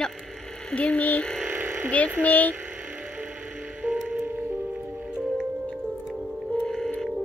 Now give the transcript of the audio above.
No. Give me. Give me.